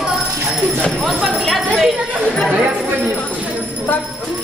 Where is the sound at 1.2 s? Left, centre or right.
Centre.